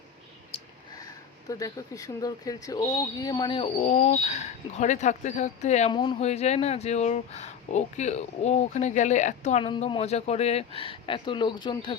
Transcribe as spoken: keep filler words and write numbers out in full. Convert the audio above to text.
তো দেখো কি সুন্দর খেলছে ও গিয়ে, মানে ও ঘরে থাকতে থাকতে এমন হয়ে যায় না যে ওর ওকে ও ওখানে গেলে এত আনন্দ মজা করে, এত লোকজন থাকে।